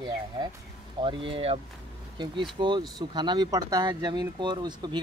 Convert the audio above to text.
गया है। और ये अब क्योंकि इसको सुखाना भी पड़ता है ज़मीन को और उसको।